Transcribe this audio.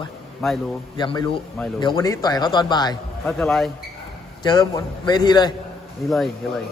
ไม่รู้ ยังไม่รู้ ไม่รู้ เดี๋ยววันนี้ต่อยเขาตอนบ่าย ไม่เป็นไร เจอหมดเวทีเลย นี่เลยนี่เลย.